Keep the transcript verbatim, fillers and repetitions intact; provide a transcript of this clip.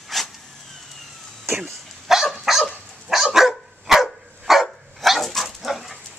Get him.